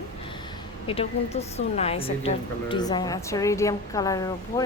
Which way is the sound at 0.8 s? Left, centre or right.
Centre.